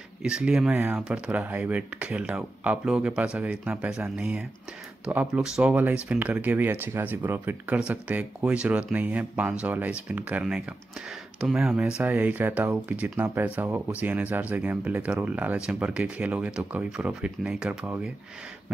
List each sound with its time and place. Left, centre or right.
0.2 s speech: centre
0.7 s speech: right
1.0 s speech: centre
2.8 s speech: centre
12.0 s speech: right